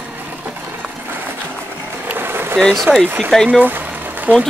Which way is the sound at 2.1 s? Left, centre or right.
Right.